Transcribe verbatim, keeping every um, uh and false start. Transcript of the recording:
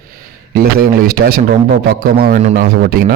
இல்லை சார், எங்களுக்கு ஸ்டேஷன் ரொம்ப பக்கமாக வேணும்னு ஆசைப்பட்டீங்கன்னா.